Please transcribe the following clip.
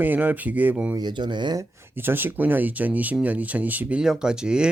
을 비교해 보면 예전에 2019년, 2020년, 2021년까지.